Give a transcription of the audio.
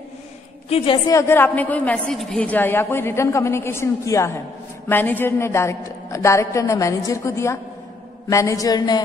कि जैसे अगर आपने कोई मैसेज भेजा या कोई रिटन कम्युनिकेशन किया है, मैनेजर ने डायरेक्टर ने मैनेजर को दिया, मैनेजर ने।